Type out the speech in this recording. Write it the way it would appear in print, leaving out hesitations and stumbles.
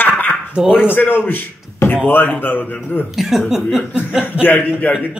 Doğru. 12 sene olmuş. İbolar gibi davranıyorum değil mi? Öyle duruyor. Gergin gergin.